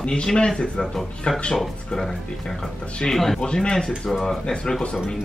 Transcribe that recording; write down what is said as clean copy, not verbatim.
二次面接だと企画書を作らないといけなかったし、五次面接はね、それこそみんな。